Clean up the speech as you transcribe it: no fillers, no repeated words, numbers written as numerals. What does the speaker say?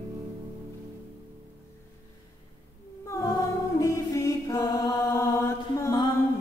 Magnificat.